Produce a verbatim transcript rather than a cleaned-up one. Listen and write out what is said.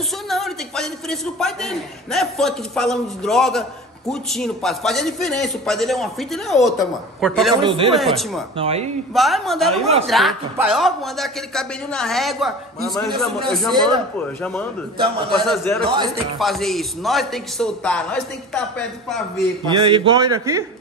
Isso não, ele tem que fazer a diferença do pai dele. Não é funk de falando de droga, curtindo, parceiro. Fazer a diferença. O pai dele é uma fita, ele é outra, mano. ele é um Cortar o cabelo dele, pai? influente, Mano. Não, aí... aí Vai mandar no mandrake, pai. Ó, mandar aquele cabelinho na régua. Mas, mas eu já, eu já mando, pô. Eu já mando. Então, mano, nós zero aqui. Tem que fazer isso. Nós tem que soltar. Nós tem que estar perto pra ver, parceiro. E aí, igual ele aqui?